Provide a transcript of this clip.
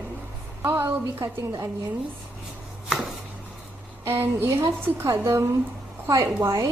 Now I will be cutting the onions, and you have to cut them quite wide.